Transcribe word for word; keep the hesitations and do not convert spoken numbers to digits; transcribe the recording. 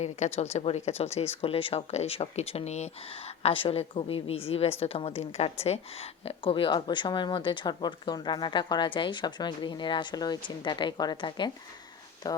পরীক্ষা চলছে, পরীক্ষা চলছে স্কুলে, সব সব কিছু নিয়ে আসলে খুবই বিজি, ব্যস্ততম দিন কাটছে। খুবই অল্প সময়ের মধ্যে ঝটপট কোন রান্নাটা করা যায়, সবসময় গৃহিণীরা আসলে ওই চিন্তাটাই করে থাকেন। তো।